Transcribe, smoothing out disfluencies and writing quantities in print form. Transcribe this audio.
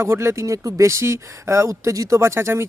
ঘটলে তিনি একটু বেশি উত্তেজিত বা চেঁচামেচি।